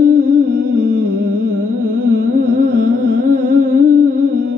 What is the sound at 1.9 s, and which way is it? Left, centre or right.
Music, right.